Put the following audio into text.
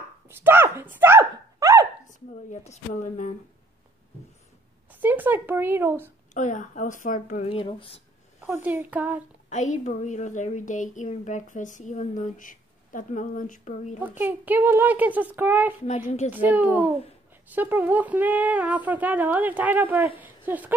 Stop! Stop! Ah! Smell it, you have to smell it, man. Stinks like burritos. Oh yeah, I was fart burritos. Oh dear God. I eat burritos every day, even breakfast, even lunch. That's my lunch burritos. Okay, give a like and subscribe. My drink is Red Bull. Super Wolfman. I forgot the other title, but subscribe.